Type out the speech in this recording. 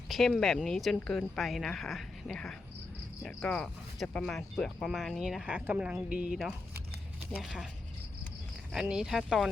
เข้มแบบนี้จนเกินไปนะคะเนี่ยค่ะ แล้วก็จะประมาณเปลือกประมาณนี้นะคะกำลังดีเนาะ เนี่ยค่ะ อันนี้ถ้าตอน